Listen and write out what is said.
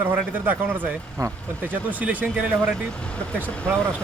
Variety तर दाखवणारच आहे, पण त्याच्यातून सिलेक्शन केलेल्या व्हरायटी प्रत्यक्षात फळावर असणार.